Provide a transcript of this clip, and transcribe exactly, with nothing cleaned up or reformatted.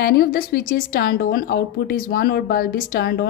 Any of the switches turned on, output is one or bulb is turned on.